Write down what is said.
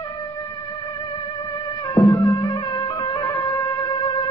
(no speech)